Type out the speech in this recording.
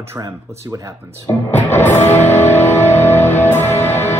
Trem. Let's see what happens.